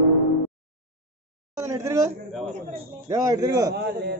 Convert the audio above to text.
ఇటు తిరుగు దేవా, ఇటు తిరుగు.